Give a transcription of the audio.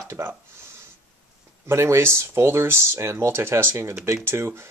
About. But anyways, folders and multitasking are the big two.